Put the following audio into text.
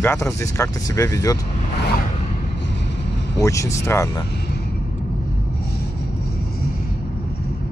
Навигатор здесь как-то себя ведет очень странно.